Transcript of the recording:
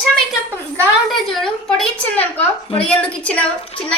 ఇట్లా బాగుంటుంది చూడు, పొడిగిచ్చింది అనుకో, పొడిగి ఎందుకు ఇచ్చినావు, చిన్న.